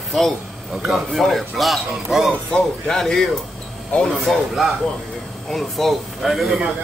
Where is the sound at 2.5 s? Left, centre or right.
Centre.